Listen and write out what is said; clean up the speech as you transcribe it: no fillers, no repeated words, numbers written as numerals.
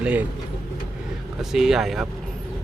เลข คัสซีใหญ่ครับ